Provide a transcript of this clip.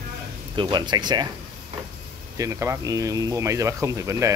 Khử khuẩn sạch sẽ. Nên là các bác mua máy rửa bát không phải vấn đề.